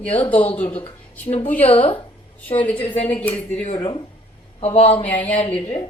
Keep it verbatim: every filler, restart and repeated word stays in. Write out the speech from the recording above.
Yağı doldurduk. Şimdi bu yağı şöylece üzerine gezdiriyorum. Hava almayan yerleri.